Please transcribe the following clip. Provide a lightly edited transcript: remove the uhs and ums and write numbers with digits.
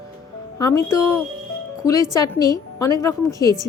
আমি তো কুলের চাটনি অনেক রকম খেয়েছি।